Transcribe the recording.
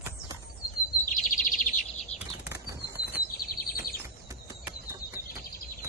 (no speech)